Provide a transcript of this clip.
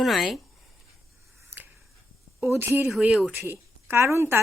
অধীর হয়ে ওঠে, কারণ।